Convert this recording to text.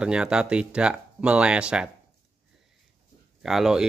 Ternyata tidak meleset. Kalau